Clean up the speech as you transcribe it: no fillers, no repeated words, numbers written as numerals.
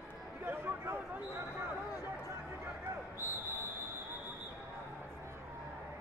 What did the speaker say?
You got a short time, buddy. You got a short time. Short time, you gotta go.